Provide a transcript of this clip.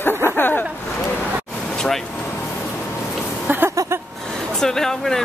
That's right. So now I'm going to